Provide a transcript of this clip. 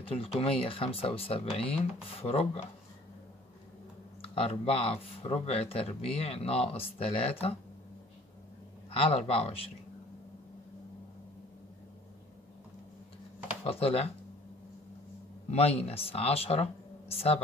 375 في ربع 4 في ربع تربيع ناقص 3 على 24، فطلع minus 10. 7.